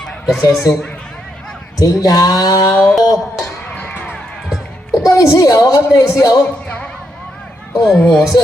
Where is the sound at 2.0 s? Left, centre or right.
Left.